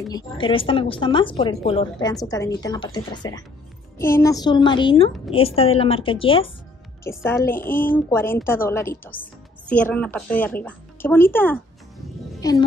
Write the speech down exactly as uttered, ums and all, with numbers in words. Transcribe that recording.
Pero esta me gusta más por el color. Vean su cadenita en la parte trasera. En azul marino, esta de la marca Yes, que sale en cuarenta dolaritos. Cierra en la parte de arriba. ¡Qué bonita! En